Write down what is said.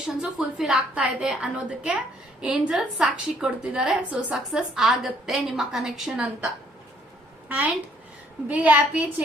Fulfil ಆಗ್ತಾ ಇದೆ ಅನ್ನೋದಕ್ಕೆ ಏಂಜಲ್ ಸಾಕ್ಷಿ ಕೊಡ್ತಿದ್ದಾರೆ. ಸೊ ಸಕ್ಸಸ್ ಆಗತ್ತೆ ನಿಮ್ಮ ಕನೆಕ್ಷನ್ ಅಂತ. And be happy.